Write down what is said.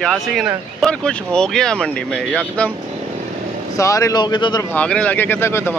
क्या सीन है? पर कुछ हो गया मंडी में, एकदम सारे लोग इधर उधर भागने लगे, कहते कोई।